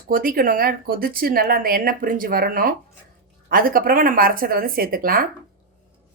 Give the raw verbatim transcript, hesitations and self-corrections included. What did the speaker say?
கொதிக்கணுங்க. கொதிச்சு நல்லா அந்த எண்ணெய் பிரிஞ்சு வரணும். அதுக்கப்புறமா நம்ம அரைச்சதை வந்து சேர்த்துக்கலாம்.